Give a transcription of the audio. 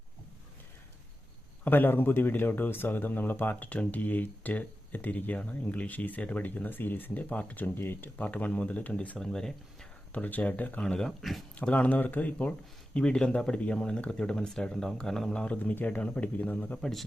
അപ്പോൾ എല്ലാവർക്കും പുതിയ വീഡിയോയിലോട്ട് സ്വാഗതം. നമ്മൾ പാർട്ട് 28 എത്തിയിരിക്കുകയാണ്. ഇംഗ്ലീഷ് ഈസിയായിട്ട് പഠിക്കുന്ന സീരീസിന്റെ പാർട്ട് 28, പാർട്ട് 1 മുതൽ 27 വരെ തുടർച്ചയായിട്ട് കാണുക. അത് കാണുന്നവർക്ക് ഇപ്പോൾ ഈ വീഡിയോയിൽ എന്താ പഠിപ്പിക്കാൻ പോകണമെന്ന് കൃത്യമായിട്ട് മനസ്സിലായിട്ടുണ്ടാകും. കാരണം നമ്മൾ ആ റിതമിക്കായിട്ടാണ് പഠിപ്പിക്കുന്നതെന്നൊക്കെ പഠിച്ചിട്ടുണ്ട്.